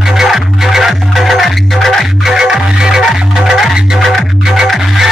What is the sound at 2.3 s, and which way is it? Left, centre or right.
Music, centre.